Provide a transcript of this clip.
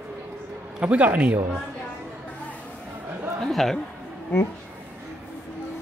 Have we got any ore? Hello.